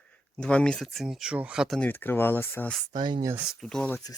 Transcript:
2 місяці нічого, хата не відкривалася, а стайня, стодола, це.